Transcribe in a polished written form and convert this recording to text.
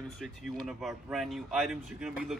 Demonstrate to you one of our brand new items. You're going to be looking.